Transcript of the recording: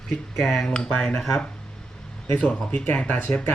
พริกแกงลงไปนะครับ ในส่วนของพริกแกงตาเชฟไก่